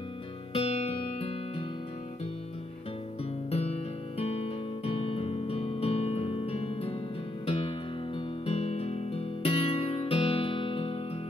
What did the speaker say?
(no speech)